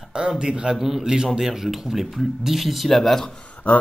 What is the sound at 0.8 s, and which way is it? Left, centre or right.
Speech, centre.